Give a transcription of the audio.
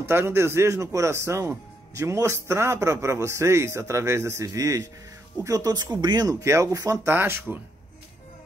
Um desejo no coração de mostrar para vocês, através desse vídeo, o que eu estou descobrindo, que é algo fantástico.